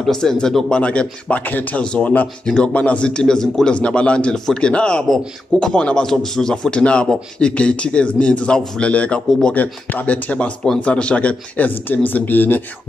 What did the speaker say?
Senze into yokubana ke bakhethe zona yinto yokubana ziitimu ezinkulu ezinabalandeli, futhi ke nabo kukhona abazokuzuza, futhi nabo iigeyithi ke ezininzi zawuvuleleka kubo ke xa bethe basponsorisha ke ezi timu zimbini.